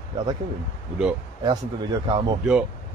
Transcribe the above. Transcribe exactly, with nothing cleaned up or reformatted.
Já taky vím. Kdo? A já jsem to věděl, kámo. Kdo?